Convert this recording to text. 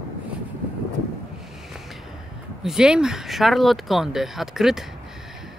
Музей Шарлотт Конде открыт.